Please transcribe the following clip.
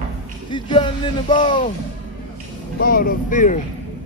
She's drowning in the ball. Ball of fear.